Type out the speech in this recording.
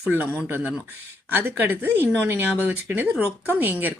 Full amount வந்துடணும். அதுக்கடுத்து இன்னொன்று ஞாபகம் வச்சுக்கிட்டது, ரொக்கம் எங்கே இருக்கும்?